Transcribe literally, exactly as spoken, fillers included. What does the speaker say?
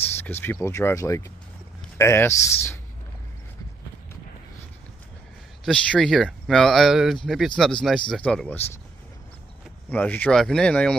Because people drive like ass. This tree here. Now, uh, maybe it's not as nice as I thought it was. When I was driving in, I almost